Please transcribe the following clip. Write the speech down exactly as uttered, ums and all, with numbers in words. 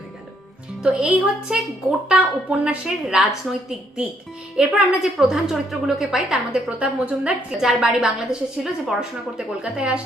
গেল। তো এই হচ্ছে গোটা উপন্যাসের রাজনৈতিক দিক। এরপর আমরা যে প্রধান চরিত্রগুলোকে পাই তার মধ্যে প্রতাপ মজুমদার, যার বাড়ি বাংলাদেশে ছিল, যে পড়াশোনা করতে কলকাতায় আসে।